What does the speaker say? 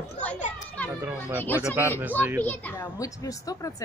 Огромная благодарность за еду. Да, мы тебе 100%